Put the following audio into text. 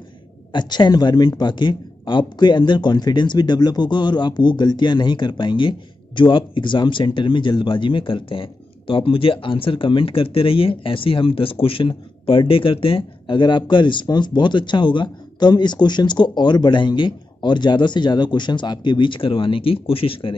अच्छा एनवायरनमेंट पाके आपके अंदर कॉन्फिडेंस भी डेवलप होगा और आप वो गलतियां नहीं कर पाएंगे जो आप एग्ज़ाम सेंटर में जल्दबाजी में करते हैं। तो आप मुझे आंसर कमेंट करते रहिए। ऐसे ही हम 10 question per day करते हैं। अगर आपका रिस्पॉन्स बहुत अच्छा होगा तो हम इस क्वेश्चंस को और बढ़ाएंगे और ज़्यादा से ज़्यादा क्वेश्चंस आपके बीच करवाने की कोशिश करें।